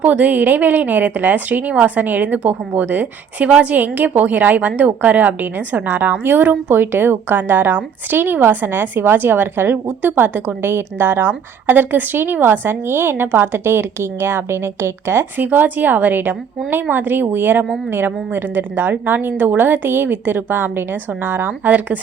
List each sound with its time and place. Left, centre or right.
0.0 s a woman's voice: right
15.4 s a woman's voice: right